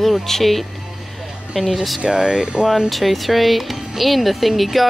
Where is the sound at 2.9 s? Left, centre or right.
Centre.